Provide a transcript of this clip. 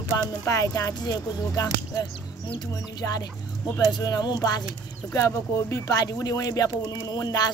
Pa me pa ɛkyɛn ate sɛ ekoso ka muntu mo ani hwɛ ade. Mo pɛ soro na mo mpa ase. Ekura bɛkɔ obi pa ade wode wɔn bi apɔ wɔn mu no wɔn da.